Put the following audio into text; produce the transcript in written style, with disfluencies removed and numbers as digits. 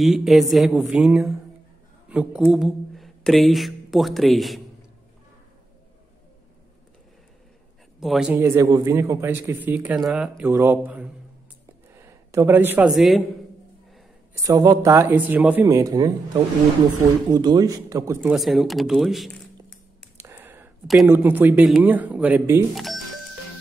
E Herzegovina no cubo 3x3. Bósnia e Herzegovina, que é um país que fica na Europa. Então, para desfazer, é só voltar esses movimentos, né? Então, o último foi o 2, então continua sendo o 2. O penúltimo foi B', agora é B.